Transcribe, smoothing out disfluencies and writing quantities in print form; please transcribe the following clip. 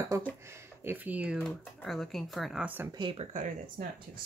If you are looking for an awesome paper cutter that's not too